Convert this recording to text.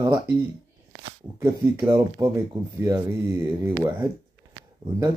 كرأي وكفكرة ربما يكون فيها غير واحد. هناك.